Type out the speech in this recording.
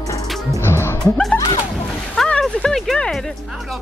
Oh, that was really good.